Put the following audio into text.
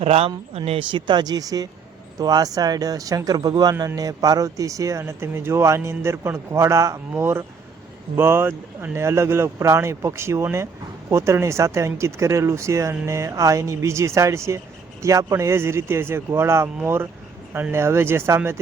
રામ અને સીતાજી છે. તો આ સાઈડ શંકર ભગવાન અને પાર્વતી છે. અને તમે જુઓ, આની અંદર પણ ઘોડા, મોર, બદ અને અલગ અલગ પ્રાણી પક્ષીઓને કોતરણી સાથે અંકિત કરેલું છે. અને આ એની બીજી સાઈડ છે, ત્યાં પણ એ જ રીતે છે, ઘોડા, મોર. અને હવે જે સામે.